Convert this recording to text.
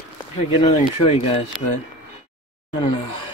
I should get another and show you guys, but I don't know.